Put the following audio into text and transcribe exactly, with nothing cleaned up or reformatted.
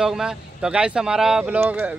Blog में। तो guys हमारा ब्लॉग।